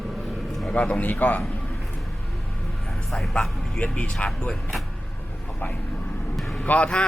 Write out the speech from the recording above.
แล้วก็ตรงนี้ก็ ใส่ปลั๊ก USB ชาร์จด้วย เข้าไป ก็ถ้า